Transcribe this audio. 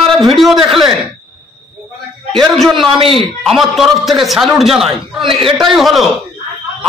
Video দেখলেন, এর জন্য আমি আমার তরফ থেকে স্যালুট জানাই। কারণ এটাই হলো।